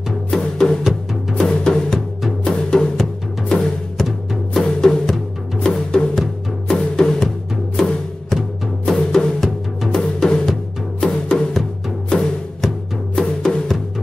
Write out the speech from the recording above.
(no speech)